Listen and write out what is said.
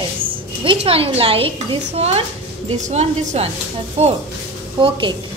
Which one you like? This one, this one, this one. Four cake.